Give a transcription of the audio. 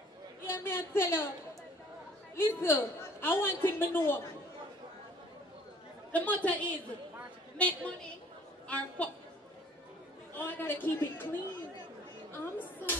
Yeah, me I tell you. Listen, I one thing me know. The matter is, make money or fuck. Oh, I gotta keep it clean. I'm sorry.